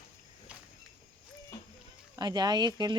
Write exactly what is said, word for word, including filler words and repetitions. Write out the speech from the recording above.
આજે આ એક.